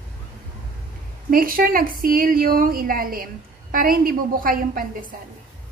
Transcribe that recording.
Make sure nag-seal yung ilalim para hindi bubuka yung pandesal.